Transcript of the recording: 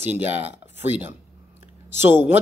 Their freedom. So one